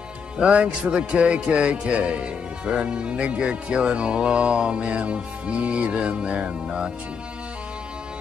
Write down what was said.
Thanks for the KKK, for nigger-killing lawmen feeding their notches.